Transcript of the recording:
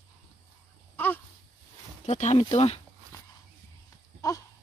Cho tham mình tua.